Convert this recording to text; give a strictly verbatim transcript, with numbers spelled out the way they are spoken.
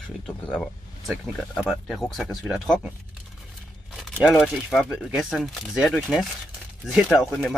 Schwierig ist aber zerknickert, aber der Rucksack ist wieder trocken. Ja, Leute, ich war gestern sehr durchnässt. Seht ihr auch in dem